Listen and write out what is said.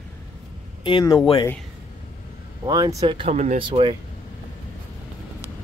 In the way. Line set coming this way.